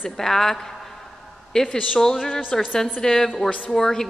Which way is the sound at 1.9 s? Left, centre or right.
Centre.